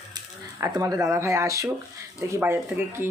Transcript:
আর তোমাদের দাদাভাই আসুক, দেখি বাজার থেকে কী।